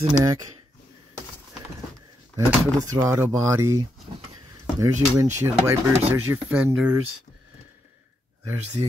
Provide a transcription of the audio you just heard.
The neck. That's for the throttle body. There's your windshield wipers. There's your fenders. There's the